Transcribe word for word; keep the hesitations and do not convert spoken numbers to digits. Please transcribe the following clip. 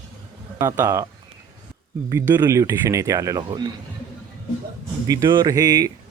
आता Bidar railway station येथे आलेलो आहोत. बिदर हे.